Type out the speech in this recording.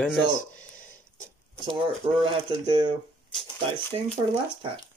Goodness. So we're gonna have to do dice game for the last pack.